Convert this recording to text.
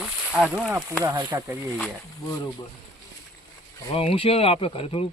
આ જો, આ પૂરા હરખા કરીએ યાર. બરોબર. હવે હું છે, આપણે ઘરે થોડું.